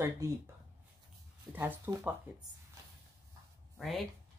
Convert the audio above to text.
Are deep. It has two pockets, right?